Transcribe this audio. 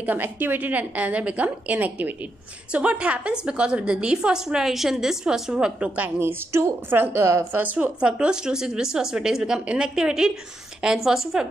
Become activated and another become inactivated. So what happens because of the dephosphorylation, this phosphofructokinase 2 fructose 2,6 bisphosphatase become inactivated and